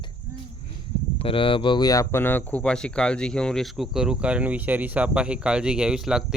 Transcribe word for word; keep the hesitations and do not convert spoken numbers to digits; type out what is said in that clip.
तर बघूया आपण, खूप अशी काळजी घेऊन रेस्क्यू करू, कारण विषारी साप आहे, काळजी घ्यावीच लागते.